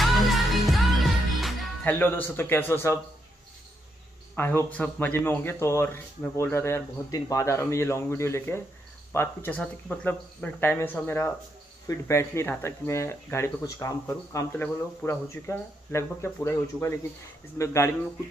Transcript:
Hello दोस्तों, तो कैसे हो सब? I hope सब मज़े में होंगे। तो और मैं बोल रहा था यार, बहुत दिन बाद आ रहा हूँ मैं ये लॉन्ग वीडियो लेके। बात कुछ ऐसा था कि मतलब मैं टाइम ऐसा मेरा फिट बैठ नहीं रहा था कि मैं गाड़ी पे कुछ काम करूँ। काम तो लगभग लगभग पूरा हो चुका है, लगभग क्या पूरा ही हो चुका है, लेकिन इसमें गाड़ी में कुछ।